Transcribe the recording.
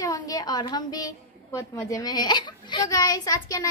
होंगे और हम भी बहुत मजे में हैं। तो गाइस आज के।